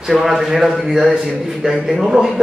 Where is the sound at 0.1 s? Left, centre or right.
Centre.